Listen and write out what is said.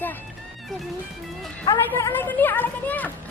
อะไรกันอะไรกันเนี่ยอะไรกันเนี่ย